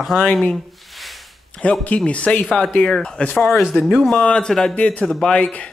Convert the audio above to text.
Behind me, help keep me safe out there. As far as the new mods that I did to the bike,